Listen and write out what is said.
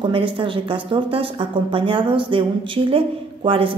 Comer estas ricas tortas acompañados de un chile cuaresmeño.